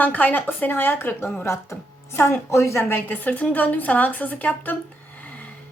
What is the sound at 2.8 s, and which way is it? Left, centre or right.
A woman's voice, left.